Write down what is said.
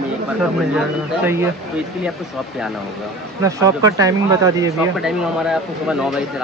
सब मिल जाएगा, सही है। तो इसके लिए आपको शॉप पे आना होगा। अपना शॉप का टाइमिंग बता दीजिए भैया। शॉप का टाइमिंग हमारा आपको सुबह 9 बजे से।